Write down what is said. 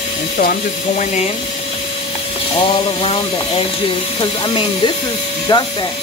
And so I'm just going in all around the edges, because I mean, this is dust that